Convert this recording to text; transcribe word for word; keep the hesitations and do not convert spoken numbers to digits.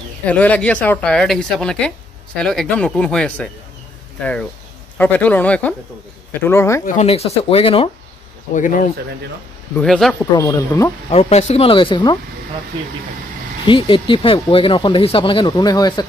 Alloy লাগি আছে আৰু টায়াৰ দেখিছে আপোনালোকে, চাই লওক, একদম নতুন হৈ আছে টায়াৰো। আৰু পেট্ৰলৰ ন এইখন? পেট্ৰলৰ হয়। এখন নেক্সট আছে ৱেগেনৰ। ৱেগেনৰ দুহেজাৰ সোতৰ মডেলটো ন? আৰু প্ৰাইচটো কিমান লগাইছে এইখনৰ? Three eighty five. ৱেগেনৰখন দেখিছে আপোনালোকে, নতুনে হৈ আছে।